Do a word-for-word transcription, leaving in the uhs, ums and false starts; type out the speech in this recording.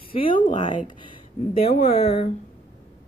Feel like there were.